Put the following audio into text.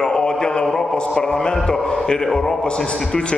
O dėl Europos parlamento ir Europos institucijų.